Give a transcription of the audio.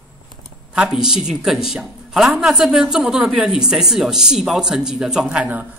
它比细菌更小。好啦，那这边这么多的病原体，谁是有细胞层级的状态呢？